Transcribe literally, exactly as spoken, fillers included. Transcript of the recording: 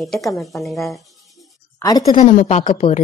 Comment பண்ணுங்க. அடுத்ததான் நம்ம பார்க்க போறது.